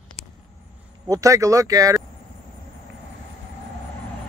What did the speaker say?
We'll take a look at her.